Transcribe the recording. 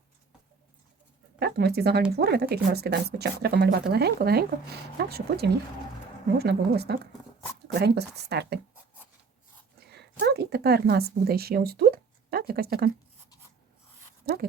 Так, тому ці загальні форми, так, які ми розкидаємо спочатку, треба малювати легенько-легенько, так, щоб потім їх можна було ось так легенько стерти. Так, і тепер в нас буде ще ось тут, так, якась така, так,